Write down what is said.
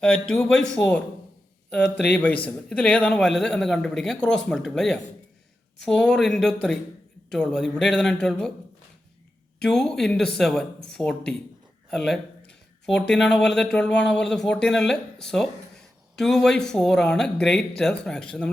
2 by 4, 3 by 7. ഇതിലേതാണ് വലുത് എന്ന് കണ്ടുപിടിക്കാൻ ക്രോസ് മൾട്ടിപ്ലൈ ചെയ്യാം. 4 into 3 12. അത് ഇവിടെ എഴുതണം 12. 2 into 7 14 അല്ലേ? 14 ആണോ വലുത്, 12 ആണോ വലുത്? 14 അല്ലേ? സോ 2 by 4 ആണ് ഗ്രേറ്റർ ഫ്രാക്ഷൻ. നമ്മൾ.